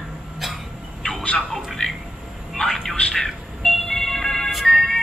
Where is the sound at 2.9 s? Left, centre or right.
Centre.